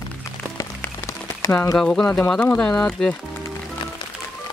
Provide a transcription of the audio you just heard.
なんか僕なんてまだまだやなって。